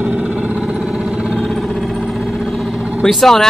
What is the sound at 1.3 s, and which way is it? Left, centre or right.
Vehicle, centre.